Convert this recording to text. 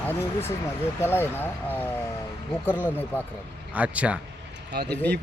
आणि विशेष म्हणजे त्याला आहे ना उकरलं नाही पाखराने. अच्छा. हा, ते बी.